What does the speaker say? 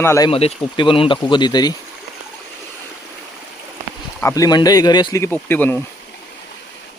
आलाय मध्येच, पोपटी बनवून टाकू कधीतरी. आपली मंडळी घरी असली की पोपटी बनवू.